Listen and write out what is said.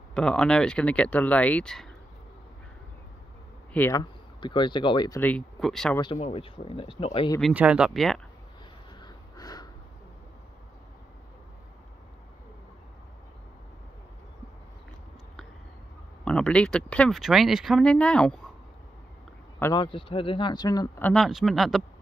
But I know it's going to get delayed here because they've got to wait for the South Western Railway train that's not even turned up yet. And I believe the Plymouth train is coming in now. And I've just heard an announcement at the